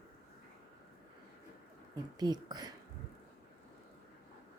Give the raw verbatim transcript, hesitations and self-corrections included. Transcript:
І пік.